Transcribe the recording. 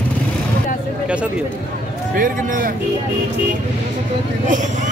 कैसा दिया? फिर कितने?